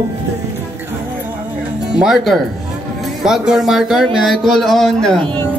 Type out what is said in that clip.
Marker. PAGCOR marker, may I call on